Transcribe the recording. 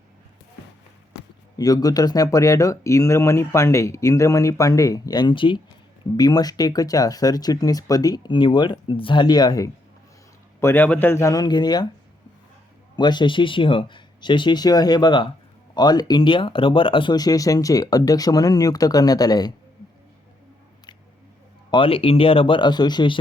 योग्य उत्तर असणार पर्याय ड, इंद्रमणी पांडे. इंद्रमणी पांडे यांची बिमस्टेकच्या सरचिटणीसपदी निवड झाली आहे. पर्यायाबद्दल जाणून घेऊया. व शशी सिंह. शशी सिंह हे बघा, all India rubber असोसिएशनचे अध्यक्ष म्हणून नियुक्त करण्यात आले आहे. All India rubber association.